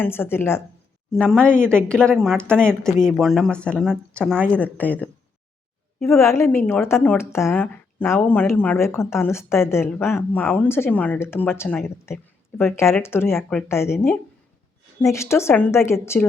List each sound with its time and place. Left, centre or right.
0.0 s a woman's voice: centre